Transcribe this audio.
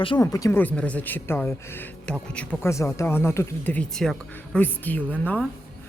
Покажу вам, потім розміри зачитаю. Так, хочу показати. А вона тут, дивіться, як розділена.